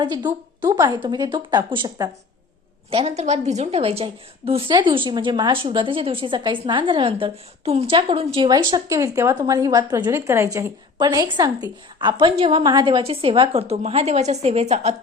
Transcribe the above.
जे तूप आहे तुम्ही ते तूप टाकू शकता. त्यानंतर वात भिजून ठेवायची आहे. दुसऱ्या दिवशी म्हणजे महाशिवरात्रीच्या दिवशी सकाळी स्नान झाल्यानंतर तुमच्याकडून जेव्हाही शक्य होईल तेव्हा तुम्हाला ही वात प्रज्वलित करायची आहे. पण एक सांगते, आपण जेव्हा महादेवाची सेवा करतो, महादेवाच्या सेवेचा.